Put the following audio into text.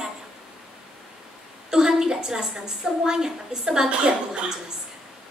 Tuhan tidak jelaskan semuanya, tapi sebagian Tuhan jelaskan.